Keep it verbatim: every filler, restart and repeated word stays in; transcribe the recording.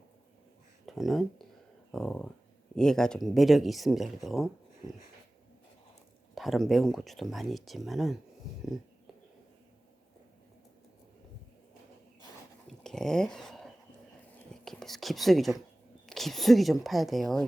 저는 어, 얘가 좀 매력이 있습니다. 그래도 음. 다른 매운 고추도 많이 있지만은 음. 이렇게, 이렇게 깊숙이 좀 깊숙이 좀 파야 돼요.